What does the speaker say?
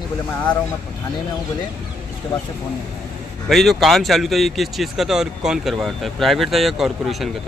बोले मैं आ रहा हूँ, मैं थाने में हूँ बोले। उसके बाद से फ़ोन नहीं आया। भाई जो काम चालू था ये किस चीज़ का था और कौन करवा रहा था? प्राइवेट था या कॉरपोरेशन का था?